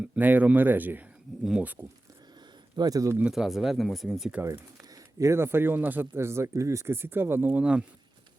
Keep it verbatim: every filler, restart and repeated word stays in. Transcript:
Нейромережі у мозку. Давайте до Дмитра звернемося, він цікавий. Ірина Фаріон наша теж за- львівська цікава, але вона.